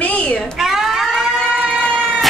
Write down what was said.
Me.